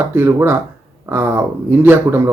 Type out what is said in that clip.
పార్టీలు కూడా ఇండియా కూటమిలో.